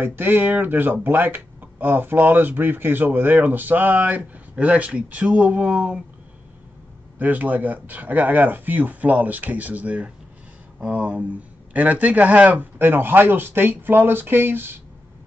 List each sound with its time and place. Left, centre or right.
0.0 s speech: right
7.2 s speech: right